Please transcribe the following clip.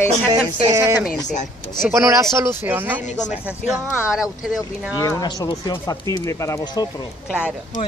Exactamente. Supone una solución, ¿no? Esa es mi conversación, ahora ustedes opinan. ¿Y es una solución factible para vosotros? Claro.